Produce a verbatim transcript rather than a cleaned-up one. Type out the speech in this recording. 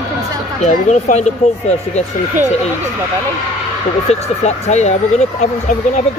Yeah, we're going to find a pub first to get something to eat. But we fixed the flat tyre. We're going to, are we going to have a